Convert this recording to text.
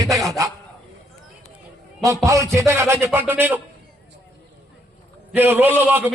చేత కాదా? మా పాలన చేత కాదా అని చెప్పంటు నేను. రోళ్ళ వాకు.